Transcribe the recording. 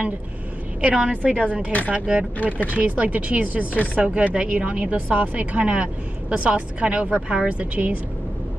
And it honestly doesn't taste that good with the cheese. Like, the cheese is just so good that you don't need the sauce. The sauce kind of overpowers the cheese.